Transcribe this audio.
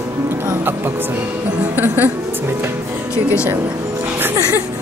圧迫される。冷たい。救急車呼ぶ。